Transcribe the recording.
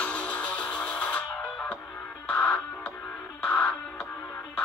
(no speech)